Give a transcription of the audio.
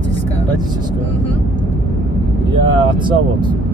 Родительская. Родительская. Угу. Я отца вот.